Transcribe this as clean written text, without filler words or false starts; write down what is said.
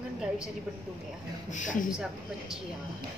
Kan nggak bisa dibendung ya, nggak bisa kecil.